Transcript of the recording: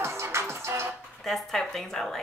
That's the type of things I like.